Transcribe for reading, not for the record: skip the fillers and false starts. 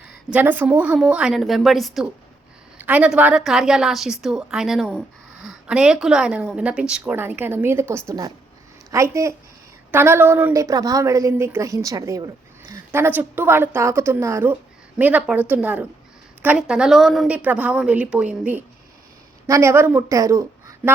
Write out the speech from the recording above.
జన సమూహము ఆయనను వెంబడిస్తూ, ఆయన ద్వారా కార్యాలు ఆశిస్తూ, ఆయనను అనేకులు ఆయనను విన్నపించుకోవడానికి ఆయన మీదకు వస్తున్నారు. అయితే తనలో నుండి ప్రభావం వెడలింది గ్రహించాడు దేవుడు. తన చుట్టూ వాళ్ళు తాకుతున్నారు, మీద పడుతున్నారు, కానీ తనలో నుండి ప్రభావం వెళ్ళిపోయింది. నన్ను ఎవరు ముట్టారు? నా